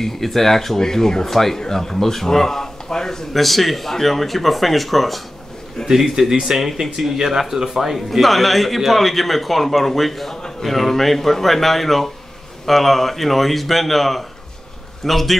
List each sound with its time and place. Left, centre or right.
0.0 s a man's voice: centre
3.3 s speech: centre
5.9 s speech: centre